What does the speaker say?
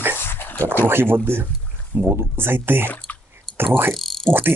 Так, трохи води. Воду зайти. Трохи. Ух ти!